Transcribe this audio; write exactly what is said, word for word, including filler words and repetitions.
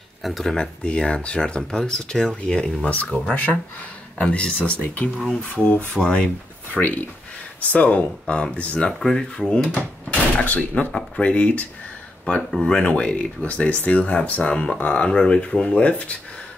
And today I'm at the uh, Sheraton Palace Hotel here in Moscow, Russia. And this is just a king room four five three. So, um, this is an upgraded room. Actually, not upgraded, but renovated, because they still have some uh, unrenovated room left.